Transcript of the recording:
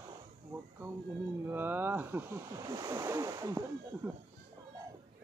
Huwag kang huminga.